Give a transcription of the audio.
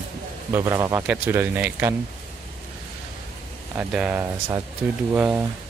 Beberapa paket sudah dinaikkan. Ada 1, 2,